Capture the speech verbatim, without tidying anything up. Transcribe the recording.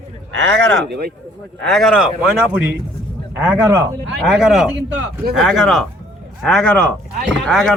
এগারো এগারো ময়নাপুরি এগারো এগারো এগারো এগারো এগারো।